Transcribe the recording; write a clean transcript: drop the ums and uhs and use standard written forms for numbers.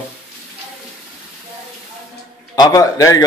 Up, there you go.